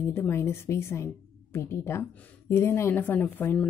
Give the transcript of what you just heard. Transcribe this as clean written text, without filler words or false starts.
Into minus p sin p theta. இதே நான் என்ன பண்ண ஃபைன் பண்ண?